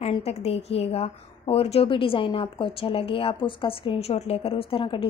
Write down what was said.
And तक देखिएगा और जो भी डिज़ाइन आपको अच्छा लगे आप उसका स्क्रीनशॉट लेकर उस तरह का।